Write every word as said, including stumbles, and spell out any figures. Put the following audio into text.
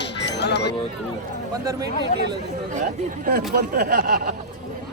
ભવતુ. પંદર મિનિટની ડીલ હતી.